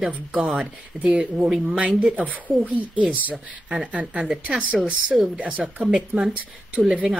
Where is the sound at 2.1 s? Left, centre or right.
Right.